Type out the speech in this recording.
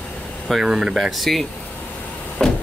Plenty of room in the back seat.